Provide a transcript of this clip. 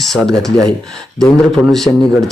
साद घातली आहे. देवेंद्र फडणवीस यांनी.